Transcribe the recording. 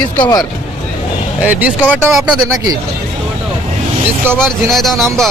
Discover, এই ডিসকভারটাও আপনাদের নাকি? Discover Jhenaidah number.